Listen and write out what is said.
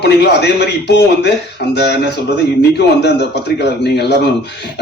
பண்ணீங்களோ அதே மாதிரி இப்போவும் வந்து அந்த என்ன சொல்றது, இன்னைக்கும் வந்து அந்த பத்திரிகையாளர் நீங்க எல்லாரும்.